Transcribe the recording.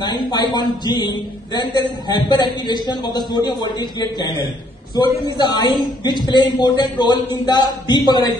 951 gene, then there is hyperactivation of the sodium voltage gate channel. Sodium is the ion which play important role in the depolarization.